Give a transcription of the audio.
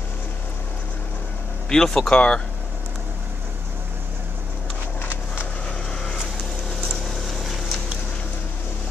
Beautiful car.